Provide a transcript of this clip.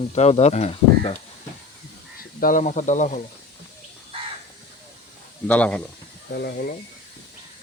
তাও দাঁত। হ্যাঁ, দাঁত। ডালা, মাথার ডালা ভালো। ডালা ভালো। ডালা ভালো।